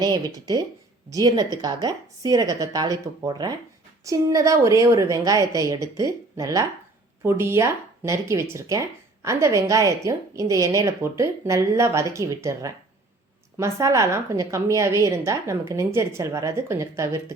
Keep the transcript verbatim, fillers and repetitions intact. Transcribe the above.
எண்ணெயை விட்டுட்டு ஜீரணத்துக்காக சீரகத்தை தாளிப்பு போடுறேன். சின்னதாக ஒரே ஒரு வெங்காயத்தை எடுத்து நல்லா பொடியாக நறுக்கி வச்சுருக்கேன். அந்த வெங்காயத்தையும் இந்த எண்ணெயில் போட்டு நல்லா வதக்கி விட்டுடுறேன். மசாலாலாம் கொஞ்சம் கம்மியாகவே இருந்தால் நமக்கு நெஞ்செரிச்சல் வராது, கொஞ்சம் தவிர்த்து.